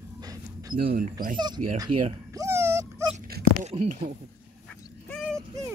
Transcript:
Don't cry. We are here. Oh no.